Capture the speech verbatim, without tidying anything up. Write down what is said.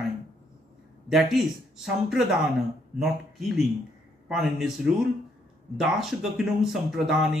That is sampradana, not killing. Panini's rule, Dasagakino sampradane.